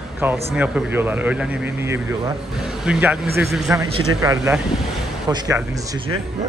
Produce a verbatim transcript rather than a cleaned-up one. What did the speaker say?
Kahvaltısını yapabiliyorlar. Öğlen yemeğini yiyebiliyorlar. Dün geldiğimizde bize bir tane içecek verdiler. Hoş geldiniz içeceği.